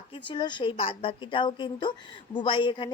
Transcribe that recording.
বাকি ছিল সেই বাদ বাকিটাও কিন্তু বুবাই এখানে।